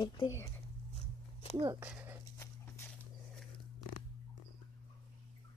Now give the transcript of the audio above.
Right there. Look.